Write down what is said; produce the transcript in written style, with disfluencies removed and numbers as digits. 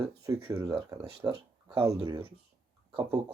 Söküyoruz arkadaşlar. Kaldırıyoruz. Kapı.